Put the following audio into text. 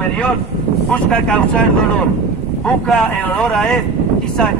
Superior busca causar dolor, busca el olor a hez y sangre.